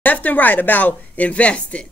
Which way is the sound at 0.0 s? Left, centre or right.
Left.